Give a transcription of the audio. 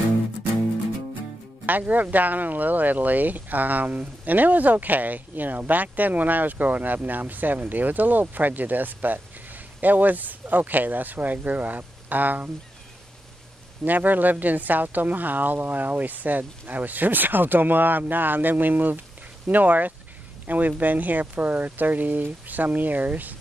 I grew up down in Little Italy, and it was okay. You know, back then when I was growing up, now I'm 70, it was a little prejudiced, but it was okay. That's where I grew up. Never lived in South Omaha, although I always said I was from South Omaha. I'm not. And then we moved north, and we've been here for 30-some years.